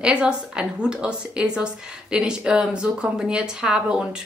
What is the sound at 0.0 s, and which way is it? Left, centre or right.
A woman's voice, centre.